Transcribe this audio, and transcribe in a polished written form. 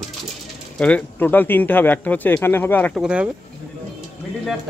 তাহলে টোটাল তিনটে হবে, একটা হচ্ছে এখানে হবে, আর একটা কোথায় হবে? মিডিলে।